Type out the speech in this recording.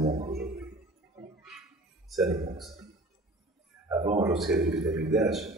Manque aujourd'hui. Ça nous manque, ça. Avant, lorsqu'il y avait le Beth Amikdash,